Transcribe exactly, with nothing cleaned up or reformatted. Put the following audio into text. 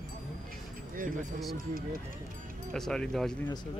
ठीक है दोस्तों, ये सारी दाजली नस्ल।